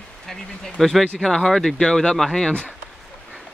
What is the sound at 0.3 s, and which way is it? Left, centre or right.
Speech, centre.